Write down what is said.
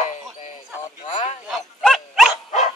Ngon quá.